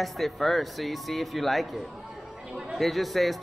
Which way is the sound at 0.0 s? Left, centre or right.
Centre.